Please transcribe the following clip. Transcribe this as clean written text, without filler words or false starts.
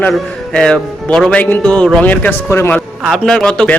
আপনার বড় ভাই কিন্তু রঙের কাজ করে মাল। আপনার কত।